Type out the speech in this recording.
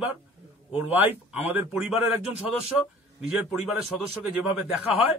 ওর wife আমাদের পরিবারের একজন সদস্য, নিজের পরিবারের সদস্যকে যেভাবে দেখা হয়।